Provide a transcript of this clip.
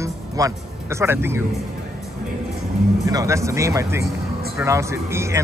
N1. That's what I think you know, that's the name I think you pronounce it,